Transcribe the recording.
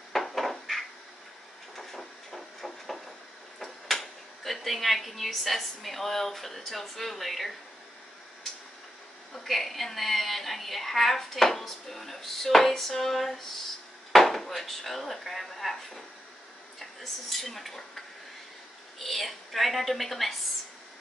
Good thing I can use sesame oil for the tofu later. Okay, and then I need a half tablespoon of soy sauce, which, oh look, I have a half. Okay, this is too much work. Yeah, try not to make a mess.